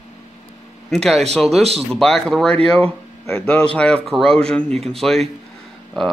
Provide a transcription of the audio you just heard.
Okay, so this is the back of the radio. It does have corrosion, you can see.